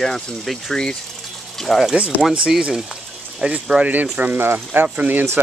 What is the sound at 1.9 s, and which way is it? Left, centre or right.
Speech, right.